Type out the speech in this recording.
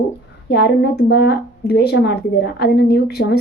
ಯಾರನ್ನೋ ತುಂಬ ದ್ವೇಷ ಮಾಡ್ತಿದ್ದೀರಾ, ಅದನ್ನು ನೀವು.